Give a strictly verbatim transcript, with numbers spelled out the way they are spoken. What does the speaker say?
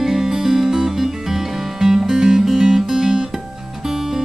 (no speech)